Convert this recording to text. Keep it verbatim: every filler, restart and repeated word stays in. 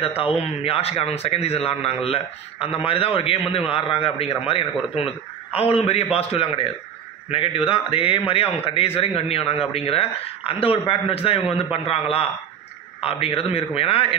தத்தாவும் Yashika Anand second சீசனில் ஆடினாங்கல்ல, அந்த மாதிரி தான் ஒரு கேம் வந்து இவங்க ஆடுறாங்க அப்படிங்கிற மாதிரி எனக்கு ஒரு தோணுது. அவங்களுக்கும் பெரிய பாசிட்டிவ்லாம் கிடையாது, நெகட்டிவ் தான். அதே மாதிரி அவங்க கடைசி வரைக்கும் கண்ணி ஆனாங்க அப்படிங்கிற அந்த ஒரு பேட்டர்ன் வச்சு தான் இவங்க வந்து பண்ணுறாங்களா அப்படிங்கிறதும் இருக்கும். ஏன்னா.